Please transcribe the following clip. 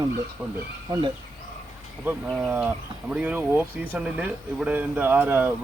ഉണ്ട്. ഉണ്ട്. അപ്പം നമ്മുടെ ഈ ഒരു ഓഫ് സീസണിൽ ഇവിടെ എന്താ ആരാ?